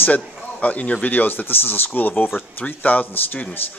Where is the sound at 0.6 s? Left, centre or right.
Left.